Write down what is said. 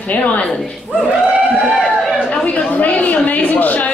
Clare Island. And we got really amazing show.